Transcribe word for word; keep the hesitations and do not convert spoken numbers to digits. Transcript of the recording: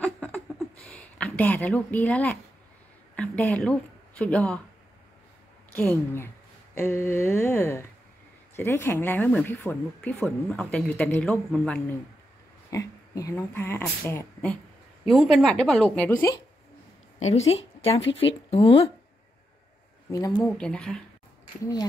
อาบแดดนะลูกดีแล้วแหละ อาบแดดลูกสุดยอ เก่งอ่ะเออ จะได้แข็งแรงไม่เหมือนพี่ฝนพี่ฝนเอาแต่อยู่แต่ในร่มมันวันหนึ่ง นะนี่น้องพาอาบแดดเนี่ย ยุงเป็นหวัดด้วยป่ะลูกไหนดูสิ ไหนดูสิจามฟิตฟิตเออ มีน้ำมูกเดี๋ยวนะคะ ไม่มี